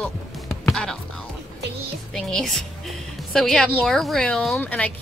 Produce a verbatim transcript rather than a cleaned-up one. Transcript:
I don't know. Thingies. Thingies. So we have more room, and I